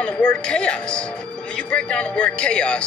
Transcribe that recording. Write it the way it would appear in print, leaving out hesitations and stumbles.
The word chaos. But when you break down the word chaos,